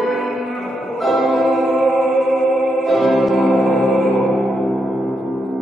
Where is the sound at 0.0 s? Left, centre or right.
Centre.